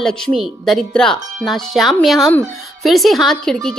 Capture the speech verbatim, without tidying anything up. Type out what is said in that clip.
लक्ष्मी दरिद्रा नाश्याम्यहम। फिर से हाथ खिड़की।